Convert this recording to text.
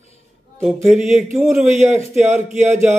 तो फिर ये क्यों रवैया इख्तियार किया जा